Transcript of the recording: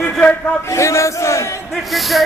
Jacob innocent. Nicky.